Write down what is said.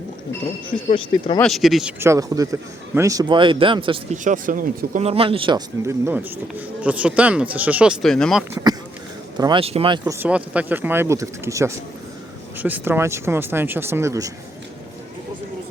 Щось, бачите, і трамвайчики рідше почали ходити. Раніше буває йдемо, це ж такий час, ну, цілком нормальний час. Не думайте, що просто що темно, це ще шостої нема. Трамвайчики мають курсувати так, як має бути в такий час. Щось з трамвайчиками останнім часом не дуже.